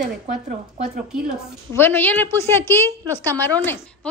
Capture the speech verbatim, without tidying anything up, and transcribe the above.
De cuatro, cuatro kilos. Bueno, ya le puse aquí los camarones.